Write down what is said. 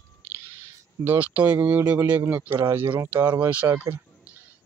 दोस्तों, एक वीडियो को लेकर मैं फिर हाजिर हूँ, तार भाई शाकिर।